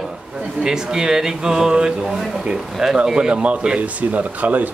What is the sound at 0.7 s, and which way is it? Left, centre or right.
Speech, centre.